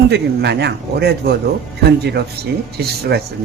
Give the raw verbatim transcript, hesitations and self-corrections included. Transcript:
통조림 마냥 오래 두어도 변질 없이 드실 수가 있습니다.